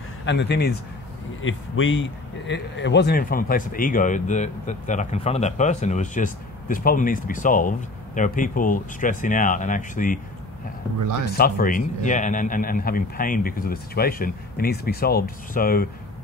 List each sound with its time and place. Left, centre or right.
0.2 s a man's voice: left
11.3 s speech: centre